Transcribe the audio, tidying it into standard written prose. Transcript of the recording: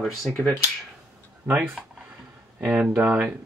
Sinkevich knife, and